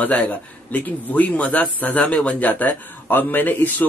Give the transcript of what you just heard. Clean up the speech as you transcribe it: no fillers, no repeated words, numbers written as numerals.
मजा आएगा, लेकिन वही मजा सजा में बन जाता है। और मैंने इस शो